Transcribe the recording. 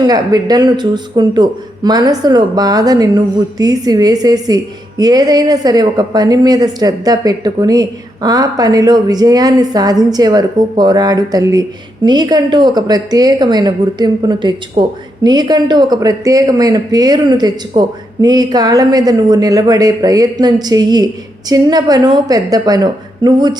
బిడ్డలను చూసుకుంటూ మనసులో బాధని నువ్వు తీసివేసేసి ఏదైనా సరే ఒక పని మీద శ్రద్ధ పెట్టుకుని ఆ పనిలో విజయాన్ని సాధించే వరకు పోరాడు తల్లి. నీకంటూ ఒక ప్రత్యేకమైన గుర్తింపును తెచ్చుకో, నీకంటూ ఒక ప్రత్యేకమైన పేరును తెచ్చుకో. నీ కాళ్ళ మీద నువ్వు నిలబడే ప్రయత్నం చెయ్యి. చిన్న పనో పెద్ద పనో నువ్వు.